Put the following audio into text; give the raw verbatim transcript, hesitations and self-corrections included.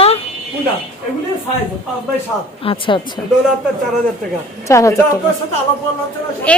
কোনটা? এগুলি সাইজ পাঁচ বাই সাত। আচ্ছা আচ্ছা। এটা হলো আপনার চার হাজার টাকা। চার হাজার টাকা। এটা আপনার সাথে আলাপ আলোচনা।